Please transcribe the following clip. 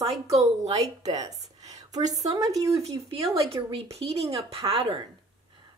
Cycle like this. For some of you, if you feel like you're repeating a pattern,